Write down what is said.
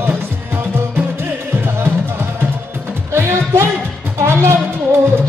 Èèyàn tó ọlọ́run ò.